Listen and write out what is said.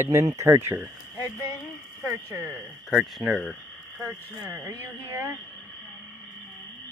Edmund Kircher. Edmund Kircher. Kirchner. Kirchner, are you here?